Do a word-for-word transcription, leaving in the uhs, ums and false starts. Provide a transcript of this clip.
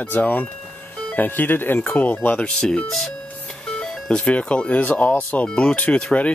Zone and heated and cooled leather seats. This vehicle is also Bluetooth ready.